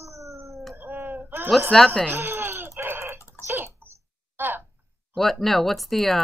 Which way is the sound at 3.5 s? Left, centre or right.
Right.